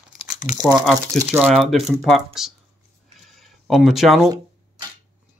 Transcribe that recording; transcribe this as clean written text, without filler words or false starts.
I'm quite happy to try out different packs on my channel.